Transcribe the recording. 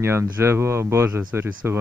Nie drzewo, a Boże zarysowane.